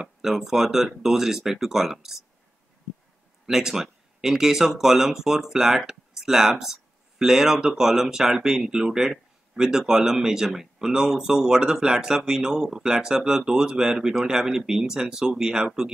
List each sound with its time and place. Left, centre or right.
0.2 s speech: centre
3.4 s speech: centre